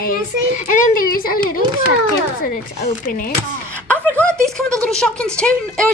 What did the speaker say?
And then there's our little Shopkins, so let's open it. I forgot these come with the little Shopkins too. Or